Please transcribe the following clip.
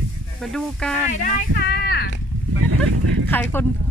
มาดูกัน ได้ค่ะ ขายคน